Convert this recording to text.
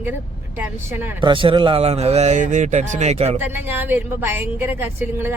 ടെൻഷനാണ്. പ്രഷറുള്ള ആളാണ്, അതായത് ടെൻഷൻ ആയിക്കാളും. തന്നെ ഞാൻ വരുമ്പോ ഭയങ്കര കരച്ചിൽ. നിങ്ങൾ.